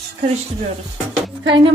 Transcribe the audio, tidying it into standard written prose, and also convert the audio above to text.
Karıştırıyoruz.